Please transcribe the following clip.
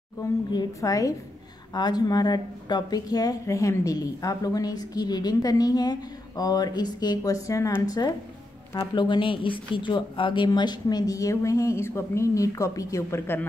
Grade 5। आज हमारा topic है रहम दिली। आप लोगों ने इसकी रीडिंग करनी है और इसके क्वेश्चन आंसर आप लोगों ने इसकी जो आगे मश्क में दिए हुए हैं, इसको अपनी नीट कॉपी के ऊपर करना।